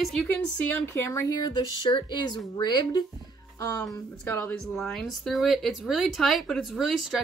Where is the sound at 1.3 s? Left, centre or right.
Left.